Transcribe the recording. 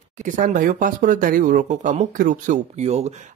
किसान भाइयों, फास्फोरसधारी उर्वरकों का मुख्य रूप से उपयोग